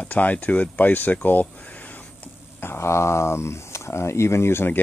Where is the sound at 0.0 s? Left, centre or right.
Left.